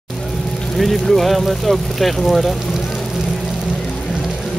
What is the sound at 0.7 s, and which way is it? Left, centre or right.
Speech, centre.